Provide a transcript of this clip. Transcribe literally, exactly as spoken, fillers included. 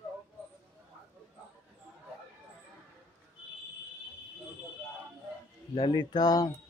Lalitha.